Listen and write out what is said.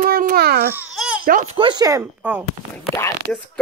Mwah, mwah. Don't squish him. Oh my God, this girl.